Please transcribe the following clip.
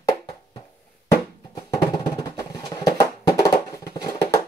(no speech)